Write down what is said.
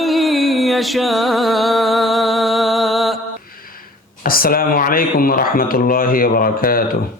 يشاء. Assalamu alaikum wa rahmatullahi wa barakatuhu.